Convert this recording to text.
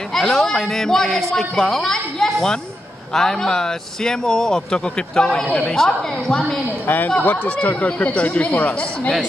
Hello, my name is Iqbal One. I'm a CMO of Tokocrypto in Indonesia. Okay, 1 minute. And what does Tokocrypto do for us? Yes.